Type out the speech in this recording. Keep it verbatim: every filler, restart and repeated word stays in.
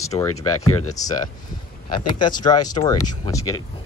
Storage back here that's, uh, I think that's dry storage once you get it.